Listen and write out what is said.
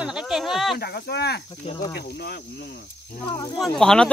Koj hov no.